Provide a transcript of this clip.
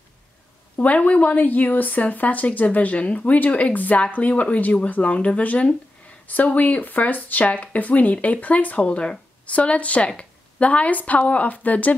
When we want to use synthetic division, we do exactly what we do with long division. So we first check if we need a placeholder. So let's check. The highest power of the